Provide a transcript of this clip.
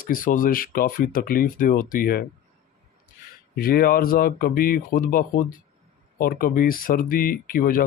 की सोज़िश काफ़ी तकलीफ़ देह होती है। ये आर्ज़ा कभी ख़ुद ब खुद और कभी सर्दी की वजह।